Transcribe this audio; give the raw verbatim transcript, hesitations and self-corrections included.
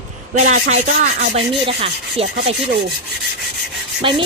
เวลาใช้ก็เอาใบมีดอะค่ะ เสียบเข้าไปที่รู ใบมีด